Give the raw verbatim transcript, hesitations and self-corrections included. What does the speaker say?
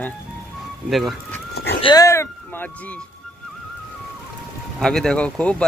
देखो ए माजी, अभी देखो खूब।